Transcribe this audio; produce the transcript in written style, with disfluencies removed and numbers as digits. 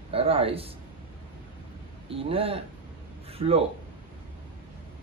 Arise in a flow.